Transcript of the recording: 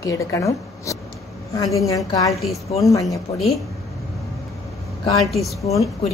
എടുക്കണം. ആദ്യം ഞാൻ 1/4 ടീസ്പൂൺ മഞ്ഞൾപ്പൊടി, 1/4 ടീസ്പൂൺ.